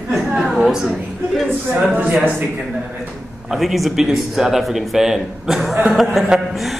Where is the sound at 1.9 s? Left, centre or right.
Right.